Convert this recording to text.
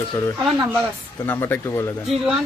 করবে। আমার নাম্বার আছে। তো নাম্বারটা একটু বলে দেন। 01।